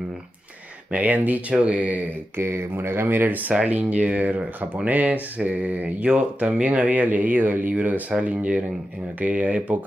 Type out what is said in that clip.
Me habían dicho que Murakami era el Salinger japonés. Yo también había leído el libro de Salinger en aquella época.